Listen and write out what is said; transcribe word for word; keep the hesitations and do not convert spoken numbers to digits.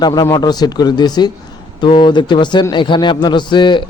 আমরা motor set করে দিয়েছি। তো দেখতে পাচ্ছেন, এখানে আপনার হচ্ছে।